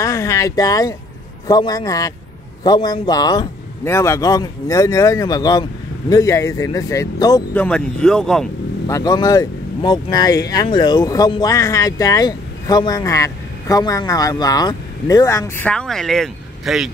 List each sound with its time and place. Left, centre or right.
0.0 s speech: centre
8.8 s speech: centre